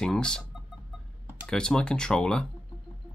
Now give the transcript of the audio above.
Go to my controller.